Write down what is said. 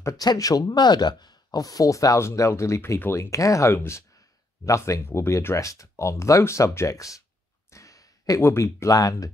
Potential murder of 4,000 elderly people in care homes. Nothing will be addressed on those subjects. It will be bland,